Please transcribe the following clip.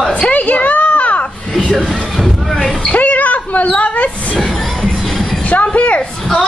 Take it off! Take it off, my lovers! Sean Pierce.